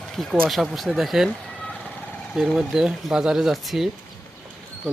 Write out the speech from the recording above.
কি কুয়াশা পড়ছে দেখেন, এর মধ্যে বাজারে যাচ্ছি।